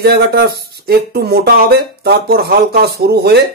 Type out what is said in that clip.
জায়গাটা একটু মোটা হবে, তারপর হালকা সরু হয়ে।